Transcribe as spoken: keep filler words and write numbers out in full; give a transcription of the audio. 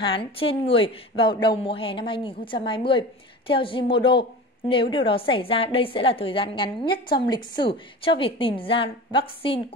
Hán trên người vào đầu mùa hè năm hai nghìn không trăm hai mươi. Theo Gizmodo, nếu điều đó xảy ra, đây sẽ là thời gian ngắn nhất trong lịch sử cho việc tìm ra vaccine.